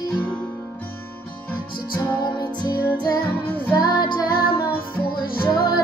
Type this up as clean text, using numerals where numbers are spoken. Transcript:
Så ta mig till den värld där man får göra.